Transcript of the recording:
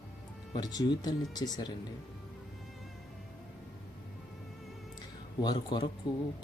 వారి జీవితాన్ని ఇచ్చేశారండి. వారి కొరకు.